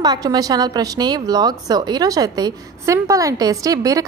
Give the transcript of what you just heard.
Back to my channel Prashni vlog. So ఈరోజు అయితే simple and tasty బీరకాయ.